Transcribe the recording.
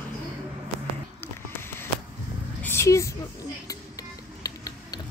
She's.